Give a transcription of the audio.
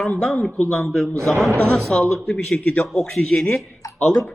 Kullandığımız zaman daha sağlıklı bir şekilde oksijeni alıp